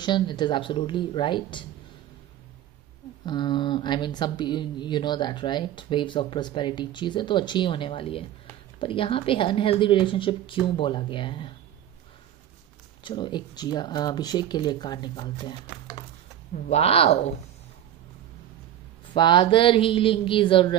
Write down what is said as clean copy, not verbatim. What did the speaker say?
It is absolutely right. I mean, some you know that, right? Waves of prosperity, चीज़ें तो अच्छी ही होने वाली है, पर यहाँ पे अनहेल्दी रिलेशनशिप क्यों बोला गया है? चलो एक जिया अभिषेक के लिए कार्ड निकालते हैं। Wow, father healing की ज़रूरत।